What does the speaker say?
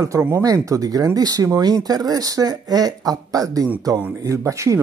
Altro momento di grandissimo interesse è a Paddington, il bacino